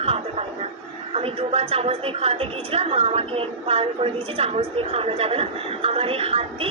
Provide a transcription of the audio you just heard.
খাওয়াতে পারি না। আমি দুবার চামচ দিয়ে খাওয়াতে গিয়েছিলাম, মা আমাকে বারণ করে দিয়েছে চামচ দিয়ে খাওয়ানো যাবে না, আমার এই হাত দিয়ে।